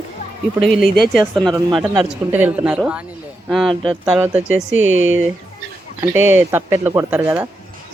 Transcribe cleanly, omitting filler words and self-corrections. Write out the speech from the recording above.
ఇప్పుడు వీళ్ళు ఇదే చేస్తున్నారు అనమాట, నడుచుకుంటూ వెళ్తున్నారు. తర్వాత వచ్చేసి అంటే తప్పెట్లు కొడతారు కదా.